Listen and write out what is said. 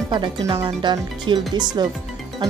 Pada Kenangan dan Kill This Love.